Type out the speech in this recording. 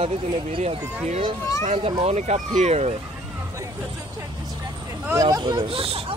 Να δει την εμπειρία του Pier, Santa Monica Pier. Διάφορες.